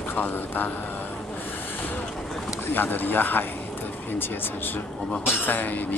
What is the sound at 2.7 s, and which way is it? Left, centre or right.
Speech, left.